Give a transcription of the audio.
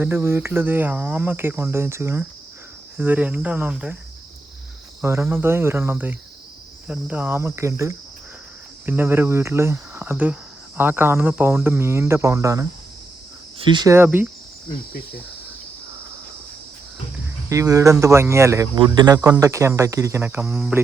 എന്റെ വീട്ടിലിത് ആമൊക്കെ കൊണ്ടുവന്ന് വെച്ചിരിക്കണ്. ഇത് രണ്ടെണ്ണം ഉണ്ട്, ഒരെണ്ണതായി ഒരെണ്ണതായി, രണ്ട് ആമൊക്കെ ഉണ്ട്. പിന്നെ ഇവരെ വീട്ടിൽ അത് ആ കാണുന്ന പൗണ്ട് മീനിന്റെ പൗണ്ടാണ്. ഫിഷ് അബി. ഈ വീട് എന്ത് ഭംഗിയല്ലേ, വുഡിനെ കൊണ്ടൊക്കെ ഉണ്ടാക്കിയിരിക്കണേ കംപ്ലീറ്റ്.